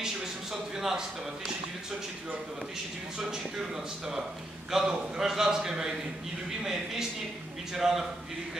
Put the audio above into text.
1812, 1904, 1914 годов Гражданской войны и любимые песни ветеранов Великой.